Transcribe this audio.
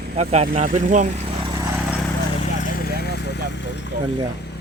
อากาศน่าเป็นห่วง นั่นแหละ